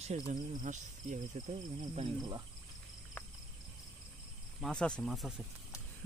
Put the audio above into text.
সেজন্য মাছ ইয়ে হয়েছে তো, পানি খোলা। মাছ আছে, মাছ আছে।